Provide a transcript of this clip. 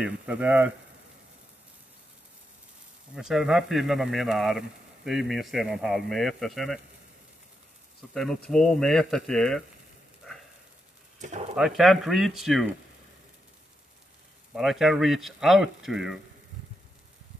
Inte. Det är, om vi ser den här pinnen och min arm, det är ju minst 1,5 meter, ser ni? Så det är nog 2 meter till er. I can't reach you, but I can reach out to you.